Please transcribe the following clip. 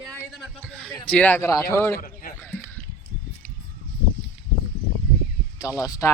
Chirag Rathod. ચલો start.